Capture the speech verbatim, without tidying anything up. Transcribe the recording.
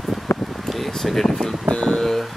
Okay, so dia ada filter.